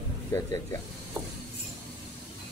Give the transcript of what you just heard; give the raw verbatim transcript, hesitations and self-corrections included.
違う違う違う。